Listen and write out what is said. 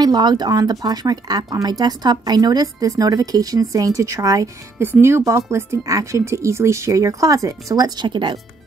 I logged on the Poshmark app on my desktop, I noticed this notification saying to try this new bulk listing action to easily share your closet. So let's check it out.